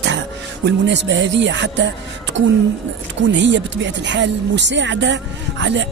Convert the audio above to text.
والمناسبة هذه حتى تكون هي بطبيعة الحال مساعدة على.